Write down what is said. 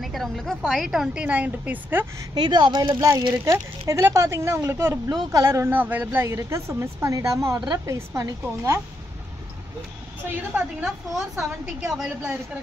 நினைக்கிறவங்களுக்கு 529 ருபீஸ்க்கு இது அவைலபிளாக இருக்குது. இதில் பார்த்தீங்கன்னா உங்களுக்கு ஒரு ப்ளூ கலர் ஒன்று அவைலபிளாக இருக்குது. ஸோ மிஸ் பண்ணிடாமல் ஆர்டரை ப்ளேஸ் பண்ணிக்கோங்க. ஸோ இது பார்த்தீங்கன்னா 470க்கு அவைலபிளாக இருக்கிற.